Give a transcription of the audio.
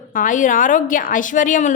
ఆయురారోగ్య ఐశ్వర్యములు.